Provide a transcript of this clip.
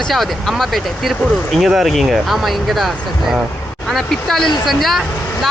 வருஷம் ஆகுது. அம்மாப்பேட்டை, திருப்பூர். இங்கே தான் இருக்கீங்க? ஆமாம், இங்கே தான். ஆனால் பித்தாளில் செஞ்சால்.